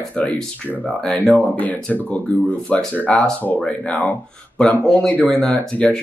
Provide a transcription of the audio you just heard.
That I used to dream about. And I know I'm being a typical guru flexer asshole right now, but I'm only doing that to get